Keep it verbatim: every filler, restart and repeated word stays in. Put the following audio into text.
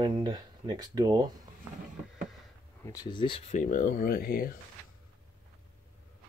Friend next door, which is this female right here.